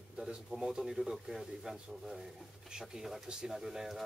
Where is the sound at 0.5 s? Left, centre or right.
Centre.